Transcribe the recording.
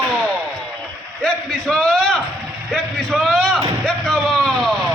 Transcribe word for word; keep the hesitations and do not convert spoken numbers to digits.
એકવીસો, એકવીસો એકાવન.